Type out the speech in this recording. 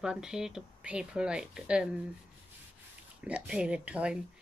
Advantage of people like that period of time.